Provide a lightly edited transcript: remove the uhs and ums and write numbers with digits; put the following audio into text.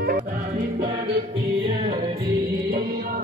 ताही पर पियरी।